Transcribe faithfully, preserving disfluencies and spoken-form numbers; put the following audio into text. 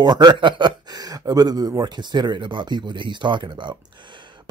a little bit more considerate about people that he's talking about.